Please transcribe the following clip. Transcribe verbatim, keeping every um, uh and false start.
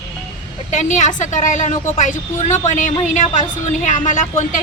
त्यांनी असं करायला नको पाहिजे. पूर्णपणे महिन्यापासून हे आम्हाला कोणत्या.